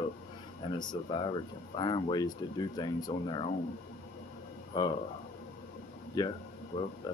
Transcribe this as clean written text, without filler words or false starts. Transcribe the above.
And a survivor can find ways to do things on their own. Yeah, well,